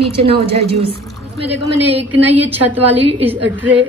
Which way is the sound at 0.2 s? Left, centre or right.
Right.